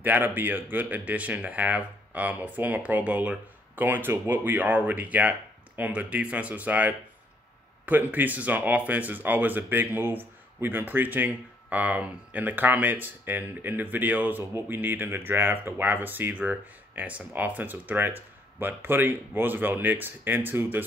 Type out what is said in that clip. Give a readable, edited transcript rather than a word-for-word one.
That'll be a good addition to have, a former Pro Bowler going to what we already got on the defensive side. Putting pieces on offense is always a big move. We've been preaching in the comments and in the videos of what we need in the draft, a wide receiver and some offensive threats. But putting Roosevelt Nix into this